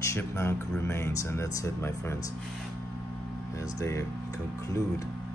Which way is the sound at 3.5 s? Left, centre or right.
Centre.